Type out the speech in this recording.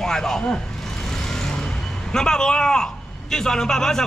看无？200无啊！计算200无。